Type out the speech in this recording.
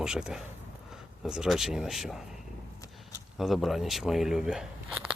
Жити, незважаючи ні на що. На добраніч, мої любі.